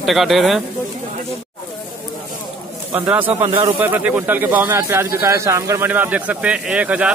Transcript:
का ढेर है। 1515 रुपए प्रति क्विंटल के भाव में आज प्याज बिका है शामगढ़ मंडी में। आप देख सकते हैं 1000।